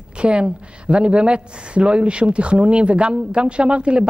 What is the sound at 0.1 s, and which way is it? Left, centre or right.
Speech, right.